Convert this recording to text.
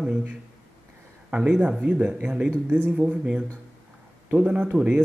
A lei da vida é a lei do desenvolvimento. Toda a natureza.